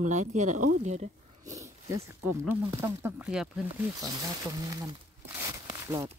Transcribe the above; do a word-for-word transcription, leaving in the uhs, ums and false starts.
หลายเทียแล้วโอ้เดี๋ยวเดี๋ยว เดี๋ยวสิกลุ่มแล้วมันต้องต้องเคลียร์พื้นที่ก่อนว่าตรงนี้มัน ปลอด